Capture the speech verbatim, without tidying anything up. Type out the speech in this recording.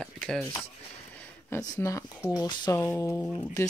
Because that's not cool. So this